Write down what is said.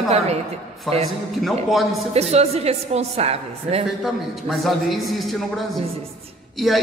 Exatamente. Fazem o que não podem ser feito. Pessoas irresponsáveis, né? Perfeitamente. Mas a lei existe no Brasil. Existe. E aí